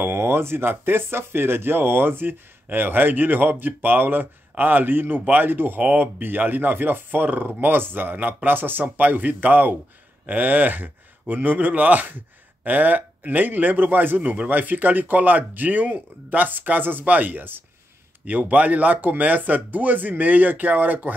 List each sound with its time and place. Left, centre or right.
0.0 s speech: right
5.2 s speech: right
5.5 s speech: right
5.8 s speech: right
18.5 s speech: right